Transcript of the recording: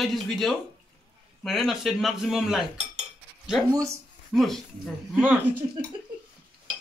This video, Mariana said maximum like. Yeah? Muss. Muss. Must.